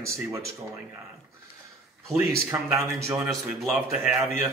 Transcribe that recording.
See what's going on. Please come down and join us. We'd love to have you.